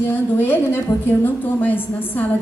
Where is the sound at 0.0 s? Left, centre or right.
Left.